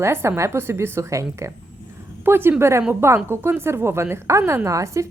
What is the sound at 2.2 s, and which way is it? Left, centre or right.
A woman's voice, right.